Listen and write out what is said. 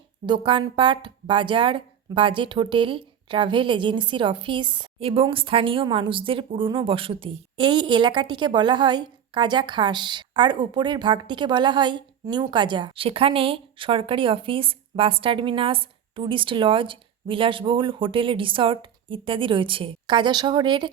দোকানপাট, বাজার, budget hotel, travel এজেন্সির অফিস এবং স্থানীয় মানুষদের পুরনো বসতি। এই এলাকাটিকে বলা হয় কাজা খাস, আর ওপরের ভাগটিকে বলা হয় নিউ কাজা। সেখানে সরকারি office, bus terminus, tourist lodge, বিলাসবহুল হোটেল রিসর্ট ইত্যাদি রয়েছে। কাজা শহরের।